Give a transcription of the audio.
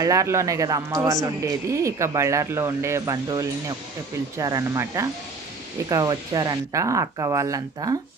బళ్ళారిలోనే కదా అమ్మ వాళ్ళు ఉండేది. ఇక బళ్ళారిలో ఉండే బంధువుల్ని ఒకటే పిలిచారనమాట. ఇక వచ్చారంట అక్క వాళ్ళంతా.